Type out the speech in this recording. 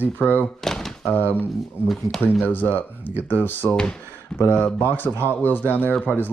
Pro. We can clean those up and get those sold. But a box of Hot Wheels down there, probably just